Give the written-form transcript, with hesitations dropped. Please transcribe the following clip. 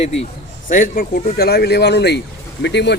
હતી. સહેજ પણ ખોટું ચલાવી લેવાનું નહીં. મિટિંગમાં.